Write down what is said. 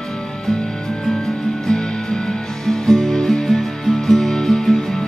(no speech)